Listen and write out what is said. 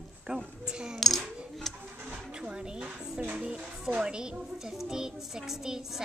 Go. 10, 20, 30, 40, 50, 60,